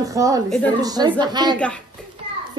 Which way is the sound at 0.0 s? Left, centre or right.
Centre.